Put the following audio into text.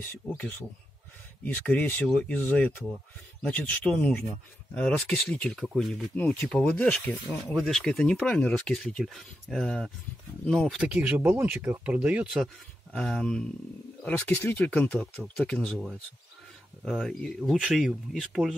Окисл. И, скорее всего, из-за этого. Значит, что нужно? Раскислитель какой-нибудь, ну, типа ВДшки. Ну, ВДшка — это неправильный раскислитель, но в таких же баллончиках продается раскислитель контактов, так и называется. Лучше им использовать.